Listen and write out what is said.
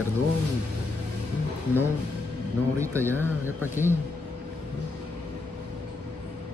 Perdón. No, no ahorita ya, ya para qué.